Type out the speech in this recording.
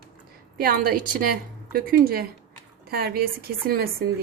Bir anda içine dökünce terbiyesi kesilmesin diye.